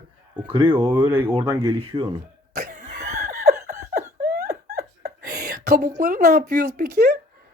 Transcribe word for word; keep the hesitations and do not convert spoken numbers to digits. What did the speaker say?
O kırıyor, o öyle oradan gelişiyor onu. Kabukları ne yapıyoruz peki?